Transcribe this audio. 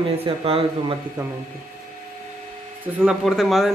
También se apaga automáticamente. Esto es una puerta Made.